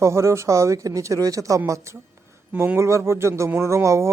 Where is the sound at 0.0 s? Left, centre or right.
Right.